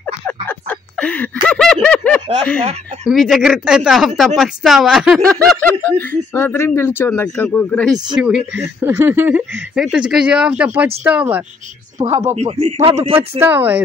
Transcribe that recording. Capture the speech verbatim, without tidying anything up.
Витя говорит, это автоподстава. Смотри, бельчонок какой красивый. Это, скажи, автоподстава. Папа, папа подстава.